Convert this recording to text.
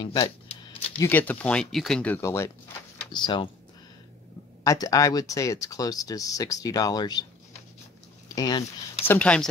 But you get the point. You can Google it. So I would say it's close to $60. And sometimes